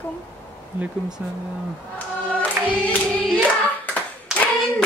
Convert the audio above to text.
Alaikum salam.